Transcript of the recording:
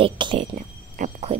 देख लेना आप खुद।